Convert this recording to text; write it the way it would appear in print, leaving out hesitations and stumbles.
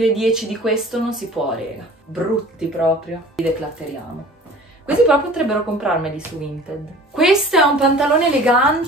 10 di questo non si può, raga. Brutti proprio. Li declutteriamo. Questi però potrebbero comprarmeli su Vinted. Questo è un pantalone elegante.